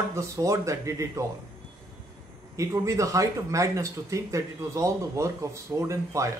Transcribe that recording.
The sword that did it all. It would be the height of madness to think that it was all the work of sword and fire.